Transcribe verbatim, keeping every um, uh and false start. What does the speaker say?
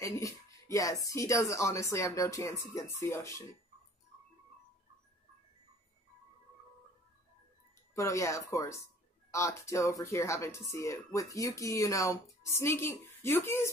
And yes, he does honestly have no chance against the ocean. But oh yeah, of course. Akito over here having to see it. With Yuki, you know, sneaking. Yuki's